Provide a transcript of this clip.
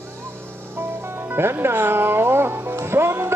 And now, from